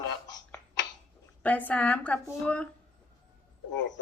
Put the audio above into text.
83 ค่ะปู่ โอ้